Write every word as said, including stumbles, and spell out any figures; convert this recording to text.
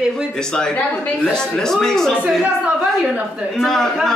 It's like That would make her happy. let's let's make something. Ooh, so that's not value enough though. To make her No, no.